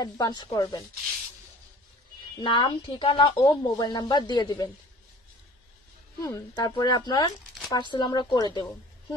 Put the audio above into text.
Advance করবেন, নাম, ঠিকানা ও মোবাইল নাম্বার দিয়ে দিবেন। তারপরে আপনার পার্সেল আমরা করে দেব।